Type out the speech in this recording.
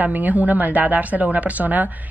También es una maldad dárselo a una persona.